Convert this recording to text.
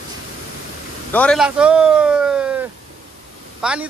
डरै लाग्छ पानी।